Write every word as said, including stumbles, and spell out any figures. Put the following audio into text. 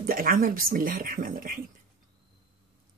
نبدأ العمل. بسم الله الرحمن الرحيم.